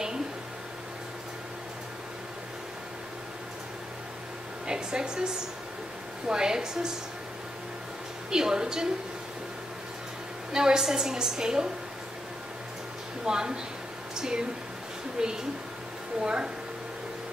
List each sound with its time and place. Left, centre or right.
4.6 s a woman's voice: centre
8.3 s a woman's voice: centre
10.5 s a woman's voice: centre
13.2 s a woman's voice: centre